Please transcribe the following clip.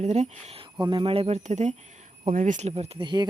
ಹೇಳಿದರೆ ಒಮ್ಮೆ ಮಳೆ ಬರ್ತದೆ, ಒಮ್ಮೆ ಬಿಸಿಲು ಬರ್ತದೆ. ಹೇಗೆ.